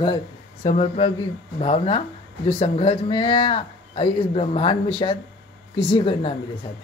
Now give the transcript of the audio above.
समर्पण की भावना जो संघर्ष में है, इस ब्रह्मांड में शायद किसी को ना मिले साथियों।